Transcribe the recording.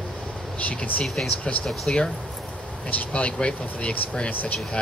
She can see things crystal clear, and she's probably grateful for the experience that she had.